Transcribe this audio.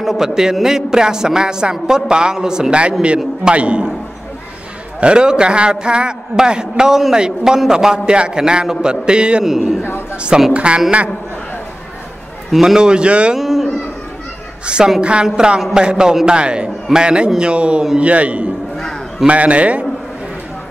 នុបទាននេះ ព្រះសម្មាសម្ពុទ្ធព្រះអង្គលោកសម្ដែងមាន3 ឬក៏ហៅថាបេះដូងនៃបុណ្យរបស់តក្កណានុបទាន សំខាន់ណាស់។ មនុស្សយើងសំខាន់ត្រង់បេះដូងដែរ មែនទេញោមយាយ? មែនទេ?